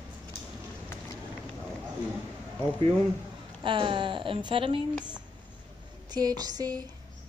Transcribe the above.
Opium? Amphetamines, THC.